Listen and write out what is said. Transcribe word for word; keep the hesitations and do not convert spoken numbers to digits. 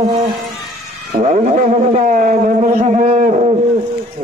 Lalu kita saksikan nomor tujuh.